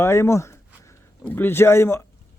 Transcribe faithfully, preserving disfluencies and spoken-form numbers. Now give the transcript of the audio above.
Включаємо.